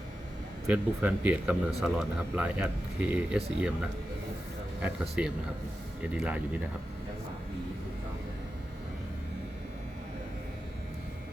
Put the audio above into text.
Facebook Fanpage กำเนิดซาลอนนะครับ Line @KASEM นะ แอดเกษมนะครับ ID ไลน์อยู่นี่นะครับ จังหวะดีถูกต้องนะ